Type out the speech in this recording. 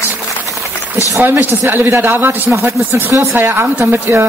Ich freue mich, dass ihr alle wieder da wart. Ich mache heute ein bisschen früher Feierabend, damit ihr